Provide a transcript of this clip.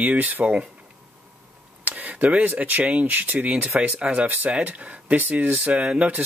Useful. There is a change to the interface, as I've said. This is noticeable.